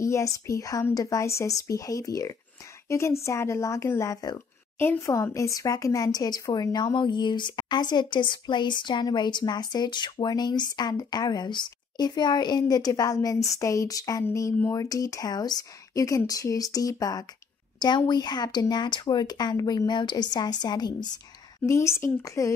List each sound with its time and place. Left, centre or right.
0.0 s speech: left
2.9 s speech: left
6.1 s a woman's voice: left
17.7 s a woman's voice: left
21.6 s speech: left